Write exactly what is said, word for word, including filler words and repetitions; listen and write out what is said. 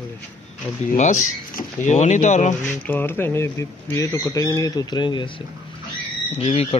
अब ये बस वो नहीं उतार रहा। उतारते हैं ना, ये भी- ये तो कटेंगे नहीं, ये तो उतरेंगे ऐसे। ये भी।